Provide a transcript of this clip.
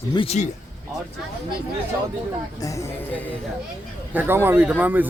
မိချီတယ် ကဲကောင်းပါပြီဓမ္မမိတ်။